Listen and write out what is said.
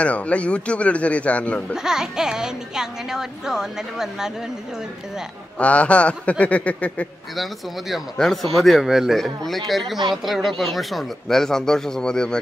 അല്ല, യൂട്യൂബിലൊരു ചെറിയ ചാനലുണ്ട്. എനിക്ക് അങ്ങനെ ഒരു തോന്നൽ വന്നതുകൊണ്ട് ചോദിച്ചതാ. ഇതാണ് സുമതി അമ്മ. ഇതാണ് സുമതി അമ്മ അല്ലേ? പുള്ളിക്കാരിക്ക് മാത്രമേ ഇവിടെ പെർമിഷൻ ഉള്ളൂ. എന്തായാലും സന്തോഷം സുമതി അമ്മ.